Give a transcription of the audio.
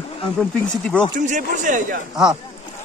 I'm from Pink City, bro. तुम जयपुर से है क्या? हाँ।